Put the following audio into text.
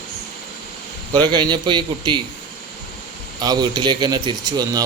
കുറേ കഴിഞ്ഞപ്പോൾ ഈ കുട്ടി ആ വീട്ടിലേക്ക് തന്നെ തിരിച്ചു വന്ന്. ആ